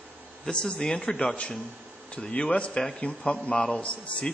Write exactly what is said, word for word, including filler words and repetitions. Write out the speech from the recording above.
This is the introduction to the U S Vacuum Pump Models C.